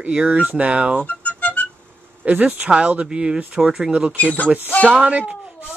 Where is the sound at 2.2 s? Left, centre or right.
Right.